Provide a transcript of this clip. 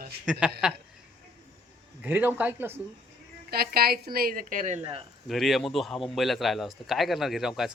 घरी जाऊन काय केलंस तू? काहीच नाही इथं करायला. घरी आहे मग तू हा मुंबईलाच राहिला असता. काय करणार घरी जाऊन? काय?